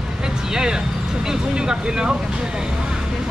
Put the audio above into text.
彼钱啊，你有共添啊好。